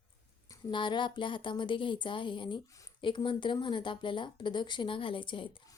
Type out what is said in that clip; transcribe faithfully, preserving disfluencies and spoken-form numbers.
नारळ आपल्या हातामध्ये घ्यायचा आहे आणि एक मंत्र म्हणत आपल्याला प्रदक्षिणा घालायची आहेत.